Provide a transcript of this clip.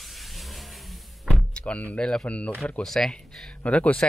Còn đây là phần nội thất của xe. Nội thất của xe.